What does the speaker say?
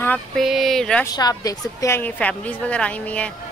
यहाँ पे रश आप देख सकते हैं, ये फैमिलीज वगैरह आई हुई हैं।